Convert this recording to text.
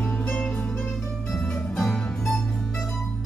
(no speech)